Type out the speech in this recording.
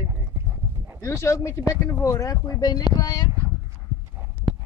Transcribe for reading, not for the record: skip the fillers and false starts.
Duw ze ook met je bekken naar voren, hè? Goeie been lichtrijden.